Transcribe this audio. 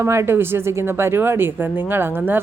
വിശ്വസിക്കുന്ന പരിപാടിയൊക്കെ നിങ്ങളങ്ങ്.